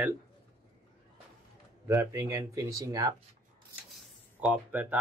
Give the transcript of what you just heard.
Draping and finishing up. Cob.